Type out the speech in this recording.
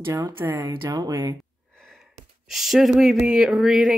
Don't they? Don't we? Should we be reading?